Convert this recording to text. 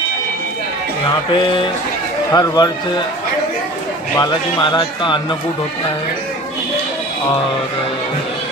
यहाँ पे हर वर्ष बालाजी महाराज का अन्नकूट होता है और।